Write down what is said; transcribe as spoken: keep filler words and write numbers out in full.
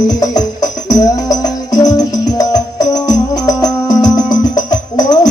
لك الشفاعة.